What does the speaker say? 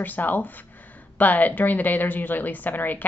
Herself. But during the day, there's usually at least 7 or 8 cats.